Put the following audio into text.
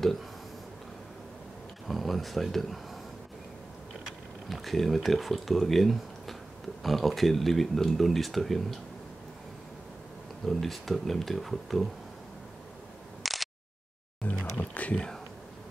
One-sided. Okay, let me take a photo again. Okay, leave it. Don't disturb him. Don't disturb. Let me take a photo. Yeah, okay.